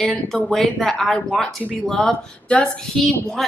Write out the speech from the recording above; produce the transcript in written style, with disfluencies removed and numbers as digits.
in the way that I want to be loved? Does he want